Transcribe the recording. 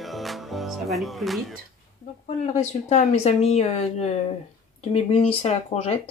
Ça va aller plus vite. Donc voilà le résultat, mes amis, de mes blinis à la courgette.